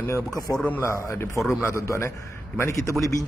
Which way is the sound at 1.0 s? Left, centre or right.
Left.